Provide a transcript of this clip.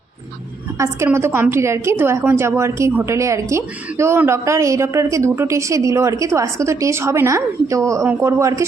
আজকের মতো কমপ্লিট আর কি। তো এখন যাবো আর কি হোটেলে আর কি। তো এই ডক্টরকে দুটো টেস্টে দিল আর কি। তো আজকে তো টেস্ট হবে না, তো করবো আর কি।